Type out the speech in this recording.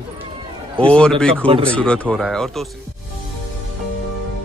और भी खूबसूरत हो रहा है। और तो।